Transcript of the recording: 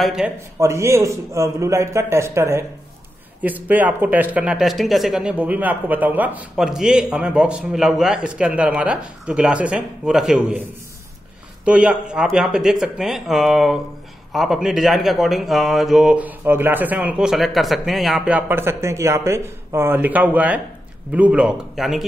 Light है और ये उस ब्लू लाइट का टेस्टर है। इस पे आपको टेस्ट करना है। टेस्टिंग कैसे करनी है वो भी मैं आपको बताऊंगा। और ये हमें बॉक्स में मिला हुआ है, इसके अंदर हमारा जो ग्लासेस हैं वो रखे हुए हैं। तो या आप यहाँ पे देख सकते हैं, आप अपनी डिजाइन के अकॉर्डिंग जो ग्लासेस हैं उनको सेलेक्ट कर सकते हैं। यहाँ पे आप पढ़ सकते हैं कि यहाँ पे लिखा हुआ है ब्लू ब्लॉक, यानी कि।